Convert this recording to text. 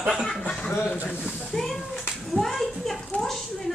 Then why the accouchement?